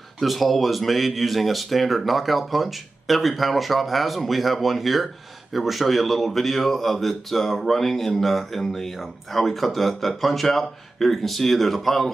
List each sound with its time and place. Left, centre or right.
0.2 s speech: centre